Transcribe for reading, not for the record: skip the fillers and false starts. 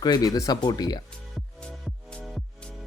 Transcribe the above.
ചെയ്ത് സപ്പോർട്ട് ചെയ്യുക.